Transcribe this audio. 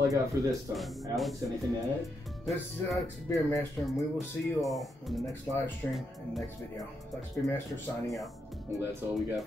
I got for this time. Alex, anything to add? This is Alex the Beermaster, and we will see you all in the next live stream and next video. Alex Beermaster signing out. Well, that's all we got.